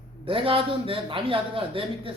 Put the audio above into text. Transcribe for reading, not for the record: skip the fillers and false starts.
내가 하든 내 남이 하든 간에 내 밑에.